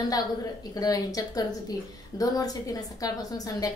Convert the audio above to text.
अगोदर इकडं ह्यांच्यात करत होती. 2 वर्ष तिने सकाळपासून संध्याकाळ.